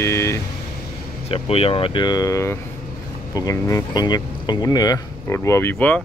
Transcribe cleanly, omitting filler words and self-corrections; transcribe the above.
Siapa yang ada pengguna Perodua Viva.